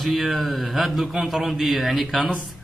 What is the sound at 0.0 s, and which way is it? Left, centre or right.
A man's voice, centre.